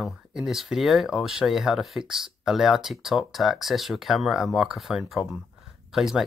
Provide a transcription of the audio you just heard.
In this video, I'll show you how to fix allow TikTok to access your camera and microphone problem. Please make